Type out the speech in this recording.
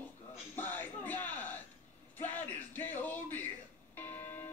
My God! Flat as day old beer.